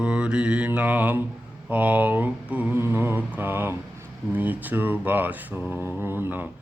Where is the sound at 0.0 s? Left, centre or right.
Centre.